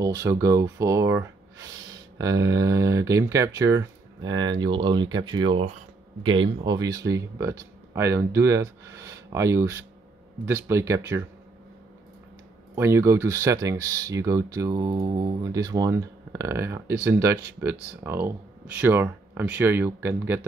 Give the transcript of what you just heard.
Also go for game capture, and you'll only capture your game, obviously, but I don't do that. I use display capture. When you go to settings, you go to this one. It's in Dutch, but I'm sure you can get